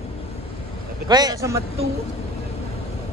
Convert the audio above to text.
Kowe Rasa metu.